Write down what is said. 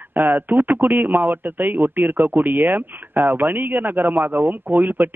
தூத்துக்குடி மாவட்டத்தை ஒட்டி இருக்கக்கூடிய வணிக நகரமாகவும் கோவில்பட்டி.